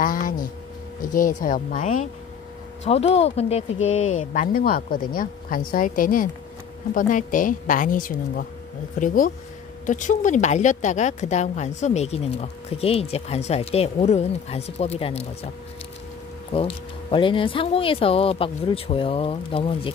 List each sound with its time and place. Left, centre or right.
0.0 s a woman's voice: left
4.0 s speech: left
4.3 s a woman's voice: left
16.5 s a woman's voice: left